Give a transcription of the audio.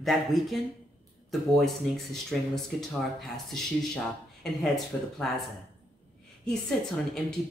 That weekend, the boy sneaks his stringless guitar past the shoe shop and heads for the plaza. He sits on an empty